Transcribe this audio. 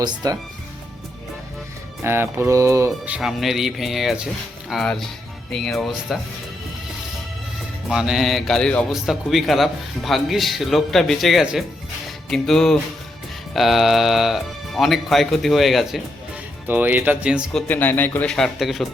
অবস্থা, পুরো সামনের ই ভেঙে গেছে আর রিংয়ের অবস্থা, মানে গাড়ির অবস্থা খুবই খারাপ। ভাগ্যিস লোকটা বেঁচে গেছে, কিন্তু অনেক ক্ষয়ক্ষতি হয়ে গেছে। তো এটা চেঞ্জ করতে নাই নাই করে 60 থেকে 70।